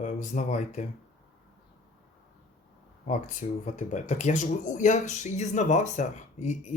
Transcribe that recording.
Взнавайте акцію в АТБ. Так я ж дізнавався. І